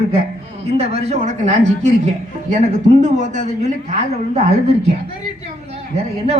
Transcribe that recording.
இந்த வருஷம் உனக்கு நான் சிக்கியிருக்கேன், எனக்கு துண்டு போத்தாதுன்னு சொல்லி காலில் விழுந்து அழுதுருக்கேன். வேற என்ன?